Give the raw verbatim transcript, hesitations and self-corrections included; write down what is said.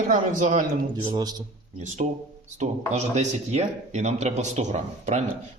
Грамів в загальному? дев'яносто. Ні, сто. сто. Навіть десять є, і нам треба сто грамів, правильно?